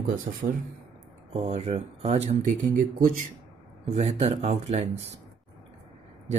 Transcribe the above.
का सफ़र, और आज हम देखेंगे कुछ बेहतर आउटलाइंस।